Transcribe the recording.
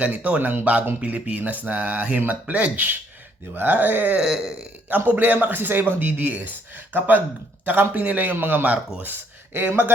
Ganito ng Bagong Pilipinas na Himat Pledge. Di ba? Eh, ang problema kasi sa ibang DDS, kapag kakampi nila yung mga Marcos, eh.